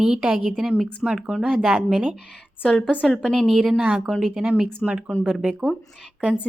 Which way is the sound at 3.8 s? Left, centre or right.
Centre.